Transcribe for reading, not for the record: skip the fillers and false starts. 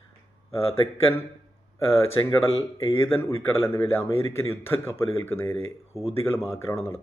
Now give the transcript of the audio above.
തെക്കൻ ചെങ്കടൽ, ഏദൻ ഉൾക്കടൽ എന്നിവയിലെ അമേരിക്കൻ യുദ്ധക്കപ്പലുകൾക്ക് നേരെ ഹൂതികളും ആക്രമണം നടത്തി.